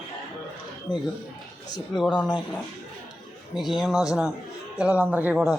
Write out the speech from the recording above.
మీకు చెప్పులు కూడా ఉన్నాయి ఇక్కడ. మీకు ఏం కావాల్సిన పిల్లలందరికీ కూడా.